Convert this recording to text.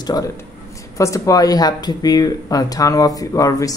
Started. First of all, you have to be turn off your.